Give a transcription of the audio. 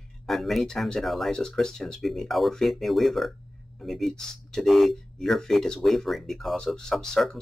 And many times in our lives as Christians, our faith may waver. And maybe it's today your faith is wavering because of some circumstance.